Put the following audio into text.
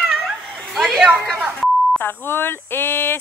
Ok, on recommence. Ça roule et.